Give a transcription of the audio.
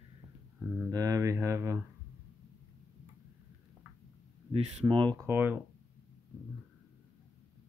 And there we have this small coil.